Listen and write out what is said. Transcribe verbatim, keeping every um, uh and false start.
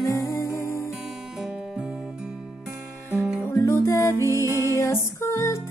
Non lo devi ascoltare.